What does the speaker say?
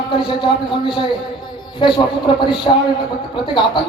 करिष्ये चापि संविषये शेषपुत्र परिष्यामि प्रतिघातं.